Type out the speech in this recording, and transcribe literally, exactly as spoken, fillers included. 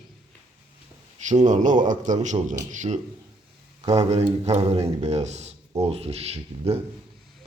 Şunlarla o aktarmış olacağım. Şu kahverengi kahverengi beyaz olsun şu şekilde.